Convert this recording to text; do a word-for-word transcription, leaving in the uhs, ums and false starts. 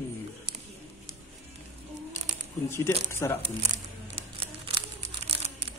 Kunci dek sarak pun.